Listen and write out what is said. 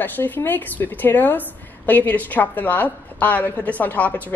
Especially if you make sweet potatoes, like if you just chop them up and put this on top, it's